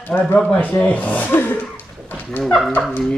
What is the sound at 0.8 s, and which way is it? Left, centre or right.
Speech, left.